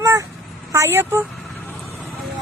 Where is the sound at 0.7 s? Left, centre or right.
Right.